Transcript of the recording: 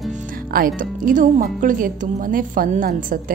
ಆಯಿತು. ಇದು ಮಕ್ಕಳಿಗೆ ತುಂಬಾ ಫನ್ ಅನಿಸುತ್ತೆ.